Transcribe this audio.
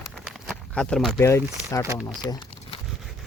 ખાતરમાં ભેળવીને છાંટવાનો છે.